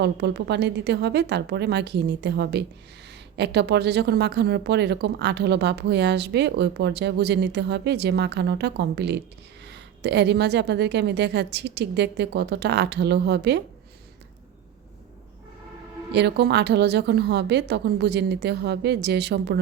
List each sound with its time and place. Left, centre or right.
0.0 s a woman's voice: right
16.1 s a woman's voice: right